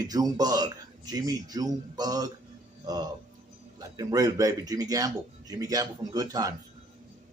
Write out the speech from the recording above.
Junebug. Jimmy Junebug. Like them ribs, baby. Jimmy Gamble. Jimmy Gamble from Good Times.